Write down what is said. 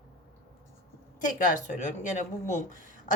Tekrar söylüyorum. Gene bu mum.